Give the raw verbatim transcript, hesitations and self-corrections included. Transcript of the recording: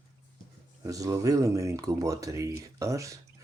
Зловили ми в інкубаторі їх аж.